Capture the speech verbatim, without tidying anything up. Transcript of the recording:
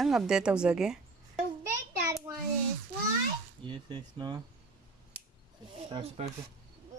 Update ꯇꯧꯖꯒꯦ꯫ How big that one is, right? Yes, yes, no. ꯄꯥꯏꯔꯁꯤ, ꯄꯥꯏꯔꯁꯤ.